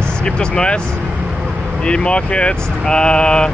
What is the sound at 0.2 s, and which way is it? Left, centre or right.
Speech, centre.